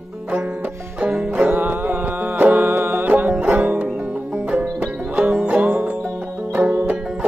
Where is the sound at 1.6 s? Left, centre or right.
Right.